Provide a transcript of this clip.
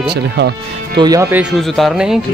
चले हाँ, तो यहाँ पे शूज़ उतारने हैं।